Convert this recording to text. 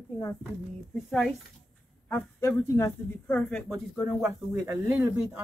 Everything has to be precise. Everything has to be perfect, but it's gonna have to wait a little bit.